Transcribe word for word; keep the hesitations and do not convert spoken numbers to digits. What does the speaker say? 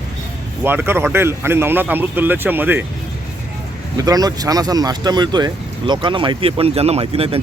Wadkar hotel आणि नवनाथ अमृततुल्यच्या मध्ये मित्रांनो छान असा नाश्ता मिळतोय. लोकांना माहिती आहे, पण ज्यांना माहिती नाही त्यांच्या.